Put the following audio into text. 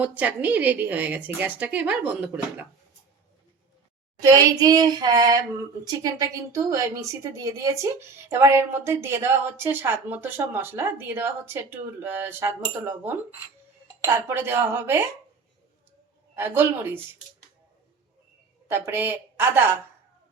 চাটনি ready হয়ে গেছে। গ্যাসটাকে এবার বন্ধ করে দিলাম। তো এই যে চিকেনটা কিন্তু মিক্সিতে দিয়ে দিয়েছি। এবার এর মধ্যে দিয়ে দেওয়া হচ্ছে স্বাদ মতো সব মশলা, দিয়ে দেওয়া হচ্ছে একটু স্বাদ মতো লবণ, তারপরে দেওয়া হবে গোলমরিচ, তারপরে আদা।